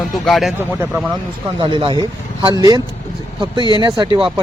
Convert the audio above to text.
परंतु गाड्यांचं मोठ्या प्रमाणात नुकसान झालेलं आहे. हा लेंथ फक्त येण्यासाठी वापर.